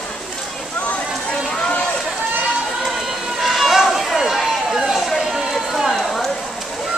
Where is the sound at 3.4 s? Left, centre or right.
Centre.